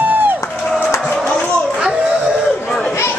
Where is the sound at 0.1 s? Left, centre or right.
Right.